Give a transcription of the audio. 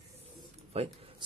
Fine.